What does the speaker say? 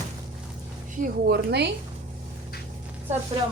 Фігурний. Це прям.